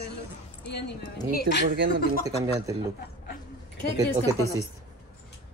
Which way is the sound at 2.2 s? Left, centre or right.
Centre.